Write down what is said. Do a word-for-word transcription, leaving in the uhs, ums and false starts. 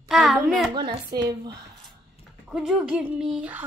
Ah, me, I'm gonna save. Could you give me?